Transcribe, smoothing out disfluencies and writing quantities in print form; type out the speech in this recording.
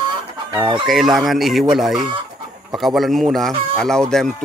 Kailangan ihiwalay, pakawalan muna, allow them to.